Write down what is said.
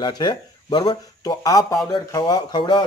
છે, બરોબર? તો આ પાવડર ખવડાવવા.